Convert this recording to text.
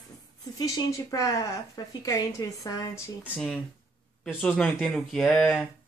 Suficiente pra ficar interessante. Sim. Pessoas não entendem o que é.